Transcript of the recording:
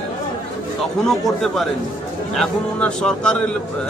তখনও করতে পারেননি। এখন ওনার সরকারের।